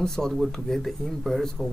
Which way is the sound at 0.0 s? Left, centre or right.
Centre.